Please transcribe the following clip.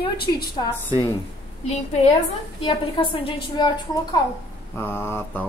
Otite, tá? Sim. Limpeza e aplicação de antibiótico local. Ah, tá.